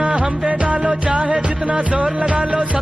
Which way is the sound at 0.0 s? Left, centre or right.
Right.